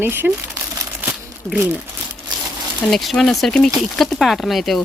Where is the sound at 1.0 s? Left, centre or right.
Right.